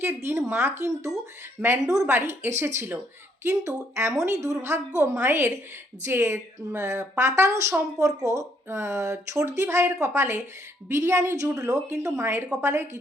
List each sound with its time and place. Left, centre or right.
0.0 s a woman's voice: right
5.2 s a woman's voice: right
9.6 s a woman's voice: right
11.5 s speech: right
12.0 s a woman's voice: right